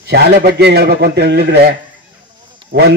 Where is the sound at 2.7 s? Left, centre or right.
Right.